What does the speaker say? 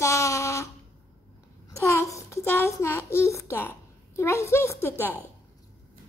Because today's not Easter. It was yesterday.